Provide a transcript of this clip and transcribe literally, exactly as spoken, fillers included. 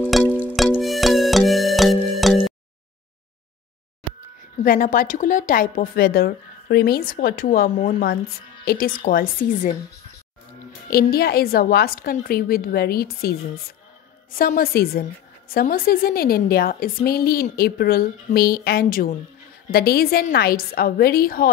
When a particular type of weather remains for two or more months, it is called season. India is a vast country with varied seasons. Summer season. Summer season in India is mainly in April, May and June. The days and nights are very hot.